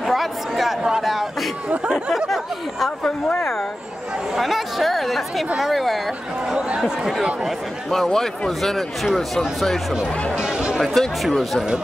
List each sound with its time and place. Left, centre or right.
0.0 s chatter: centre
1.0 s a sound: centre
2.2 s a sound: centre
4.4 s speech: centre
7.9 s speech: centre
10.3 s music: right
10.8 s speech: centre